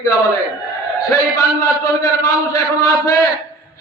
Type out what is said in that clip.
বলে? সেই বাংলার জমিনের মানুষ এখনো আছে।